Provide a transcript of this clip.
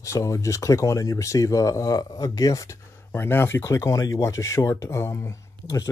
So just click on it and you receive a gift. Right now, if you click on it, you watch a short,